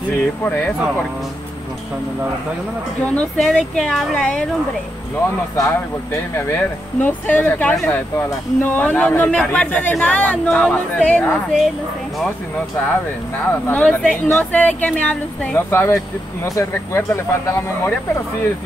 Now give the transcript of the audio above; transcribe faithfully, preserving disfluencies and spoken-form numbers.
Sí, por eso, No, porque... Rosana, la verdad, yo no me Yo no sé de qué habla él, hombre. No, no sabe, voltéeme a ver. No sé de lo que habla. De todas las No, no, no me acuerdo de nada. No, no sé, no sé, no sé. No, si no sabe nada. Sabe no sé, no sé de qué me habla usted. No sabe, no se recuerda, le falta la memoria, pero sí.